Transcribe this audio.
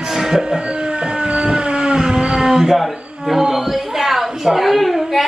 You got it. There we go. Oh, he's out. He's out.